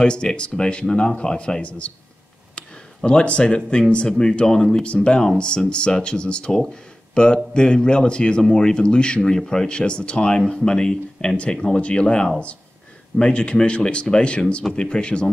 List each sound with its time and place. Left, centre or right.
0.0 s speech: centre
3.0 s speech: centre
4.8 s speech: centre